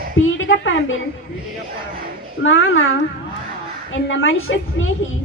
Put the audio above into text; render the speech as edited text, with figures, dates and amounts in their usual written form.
Peedikaparambil mama എന്ന മനുഷ്യസ്നേഹി.